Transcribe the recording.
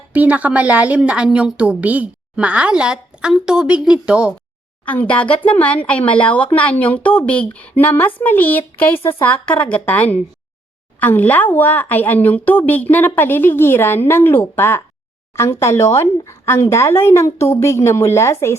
Pinakamalalim na anyong tubig. Maalat ang tubig nito. Ang dagat naman ay malawak na anyong tubig na mas maliit kaysa sa karagatan. Ang lawa ay anyong tubig na napaliligiran ng lupa. Ang talon, ang daloy ng tubig na mula sa